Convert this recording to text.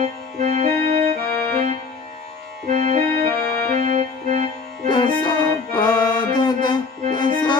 The స ప the the the స.